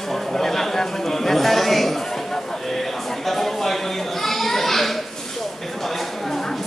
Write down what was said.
Buenas tardes. Poquito a poco vais poniendo aquí, allí, esto para adentro.